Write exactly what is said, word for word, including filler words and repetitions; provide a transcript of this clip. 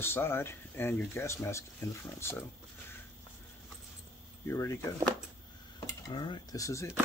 Side and your gas mask in the front, so you're ready to go. All right, this is it.